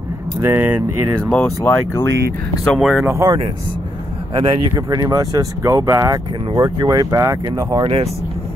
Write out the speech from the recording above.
Then it is most likely somewhere in the harness. And then you can pretty much just go back and work your way back in the harness.